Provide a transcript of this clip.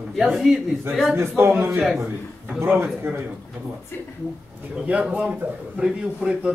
Я згідний, стоять Змістовну дипломи в черзі. відповідь. Дубровицький район, будь ласка. Я б вам привів приклад.